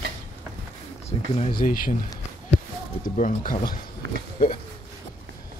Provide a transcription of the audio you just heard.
Synchronization with the brown color.